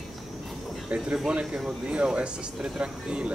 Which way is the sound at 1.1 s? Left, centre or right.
Centre.